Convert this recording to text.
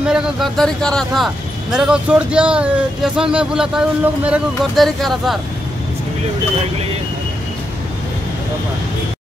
मेरे को गद्दारी कर रहा था, मेरे को छोड़ दिया, स्टेशन में बोला था, उन लोग मेरे को गद्दारी कर रहा था।